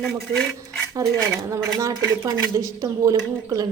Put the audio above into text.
നമുക്ക് അറിയാലോ, നമ്മുടെ നാട്ടിൽ പണ്ട് ഇഷ്ടം പോലെ പൂക്കളുണ്ട്.